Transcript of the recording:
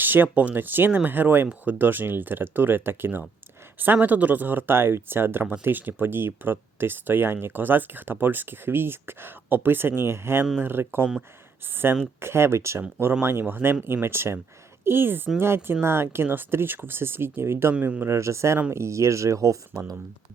Ще повноцінним героєм художньої літератури та кіно. Саме тут розгортаються драматичні події протистояння козацьких та польських військ, описані Генриком Сенкевичем у романі «Вогнем і мечем» і зняті на кінострічку всесвітньо відомим режисером Єжи Гофманом.